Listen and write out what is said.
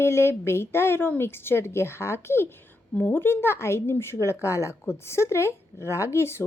ಮೇಲೆ ಬೇಯ್ತಾ ಇರೋ ಮಿಕ್ಸ್ಚರ್ಗೆ ಹಾಕಿ 3ರಿಂದ 5 ನಿಮಿಷಗಳ ಕಾಲ ಕುದಿಸಿದ್ರೆ ರಾಗಿ.